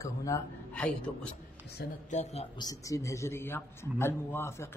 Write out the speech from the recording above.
هنا حيث سنة 63 هجرية الموافق.